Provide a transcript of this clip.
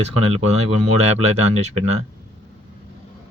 తీసుకొని వెళ్ళిపోదాం. ఇప్పుడు 3 యాప్లు అయితే ఆన్ చేసి పెట్టినా.